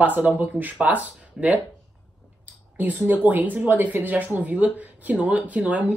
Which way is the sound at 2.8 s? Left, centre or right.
Right.